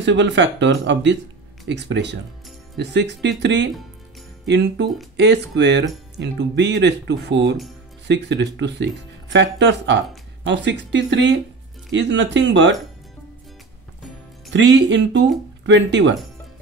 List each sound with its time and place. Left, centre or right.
0.0 s speech: right
14.5 s speech: right